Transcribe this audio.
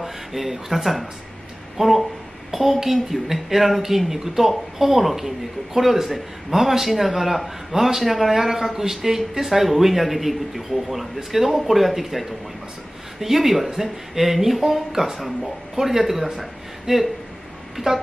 2つあります。この咬筋っていうね、エラの筋肉と頬の筋肉、これをですね、回しながら回しながら柔らかくしていって、最後上に上げていくっていう方法なんですけども、これをやっていきたいと思います。で、指はですね、2本か3本、これでやってください。で、ピタッ。